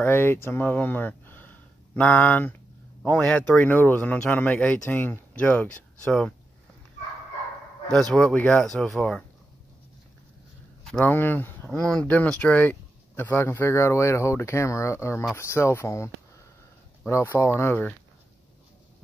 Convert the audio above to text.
8, some of them are 9. I only had 3 noodles and I'm trying to make 18 jugs. So that's what we got so far. But I'm going to demonstrate if I can figure out a way to hold the camera up, or my cell phone, without falling over.